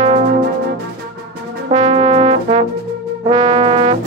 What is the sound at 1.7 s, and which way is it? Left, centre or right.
Brass instrument, right.